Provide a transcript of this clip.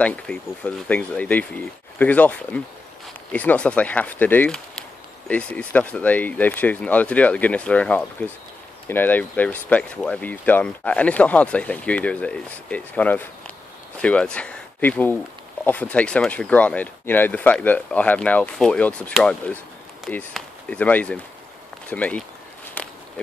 Thank people for the things that they do for you, because often it's not stuff they have to do, it's stuff that they've chosen either to do out of the goodness of their own heart, because you know they respect whatever you've done. And it's not hard to say thank you either, is it? It's kind of two words. People often take so much for granted. You know, the fact that I have now 40 odd subscribers is amazing to me.